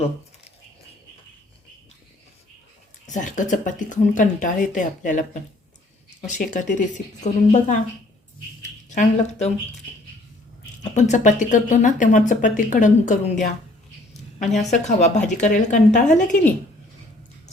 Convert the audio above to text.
सारखं चपाती खाऊन कंटाळा येते आपल्याला पण. अशी एखादी रेसिपी करून बघा, छान लागतं. आपण चपाती करतो ना तेव्हा चपाती कडंग करून घ्या आणि असं खावा. भाजी करायला कंटाळा आला की नाही.